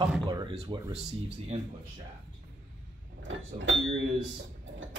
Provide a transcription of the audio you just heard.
Coupler is what receives the input shaft. So here is